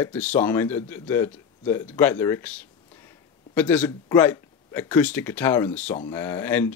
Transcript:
This song, I mean, the great lyrics, but there's a great acoustic guitar in the song, and